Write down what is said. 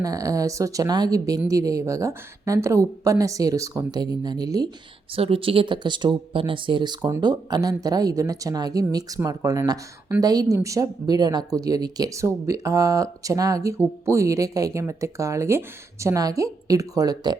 So ಚೆನ್ನಾಗಿ ಬೆಂದಿದೆ ಇವಾಗ. ನಂತರ ಉಪ್ಪನ್ನು ಸೇರಿಸ್ಕೊತಾ ಇದ್ದೀನಿ ನಾನಿಲ್ಲಿ. ಸೊ ರುಚಿಗೆ ತಕ್ಕಷ್ಟು ಉಪ್ಪನ್ನು ಸೇರಿಸ್ಕೊಂಡು ಅನಂತರ ಇದನ್ನು ಚೆನ್ನಾಗಿ ಮಿಕ್ಸ್ ಮಾಡ್ಕೊಳ್ಳೋಣ. ಒಂದು 5 ನಿಮಿಷ ಬಿಡೋಣ ಕುದಿಯೋದಕ್ಕೆ. ಸೊ ಚೆನ್ನಾಗಿ ಉಪ್ಪು ಹೀರೆಕಾಯಿಗೆ ಮತ್ತು ಕಾಳಿಗೆ ಚೆನ್ನಾಗಿ ಹಿಡ್ಕೊಳ್ಳುತ್ತೆ.